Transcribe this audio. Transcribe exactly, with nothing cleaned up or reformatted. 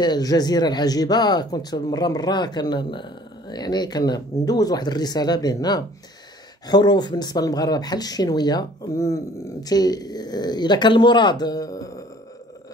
الجزيرة العجيبة كنت مرة مرة كان يعني كان ندوز واحد الرسالة بان حروف بالنسبة للمغاربة بحال الشينويه، الا كان المراد.